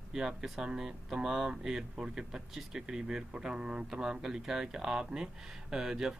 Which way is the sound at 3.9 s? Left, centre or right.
Centre.